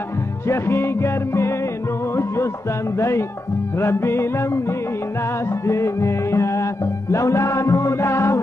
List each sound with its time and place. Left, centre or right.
0.5 s music: left